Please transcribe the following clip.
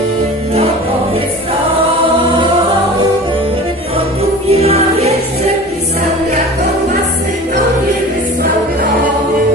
No powiedz kto tu Fila wiersze pisał, jako własny tobie wysłał to.